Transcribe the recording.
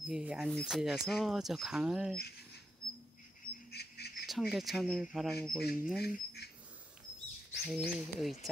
여기 앉아서 저 강을, 청계천을 바라보고 있는 저희 의자.